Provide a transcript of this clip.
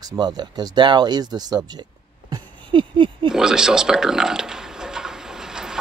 Mother, because Daryl is the subject. Was a suspect or not.